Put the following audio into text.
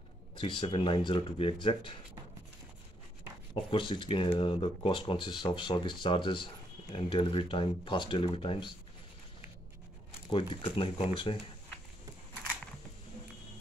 3790 to be exact. Of course, the cost consists of service charges and delivery time, fast delivery times. कोई दिक्कत नहीं comics में।